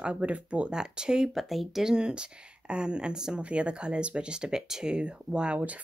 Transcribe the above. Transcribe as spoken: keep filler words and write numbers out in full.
I would have brought that too, but they didn't. Um, and some of the other colours were just a bit too wild.